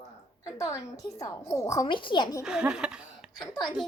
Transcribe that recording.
ขั้นตอนที่สองโหเขาไม่เขียนให้ด้วยนะคะขั้นตอนที่